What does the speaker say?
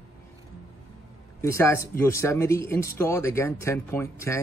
This has Yosemite installed, again, 10.10.